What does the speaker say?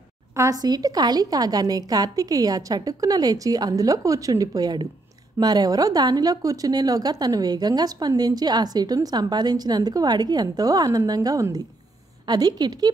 ఆ సీటు ఖాళీ కాగానే కార్తికేయ చటుక్కున లేచి అందులో కూర్చుండిపోయాడు. మరెవరో దానిలో కూర్చునేలోగా తను వేగంగా స్పందించి ఆ సీటును సంపాదించినందుకు వాడికి ఎంతో ఆనందంగా ఉంది. అది కిటికీ.